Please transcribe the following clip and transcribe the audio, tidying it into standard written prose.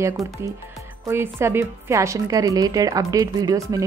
या कुर्ती, कोई सा भी फैशन का related update videos मैंने।